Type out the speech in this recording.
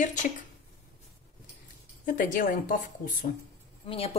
Перчик. Это делаем по вкусу. У меня